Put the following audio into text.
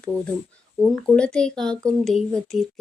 போதும். உன் குலத்தை காக்கும் தெய்வத்திற்கு.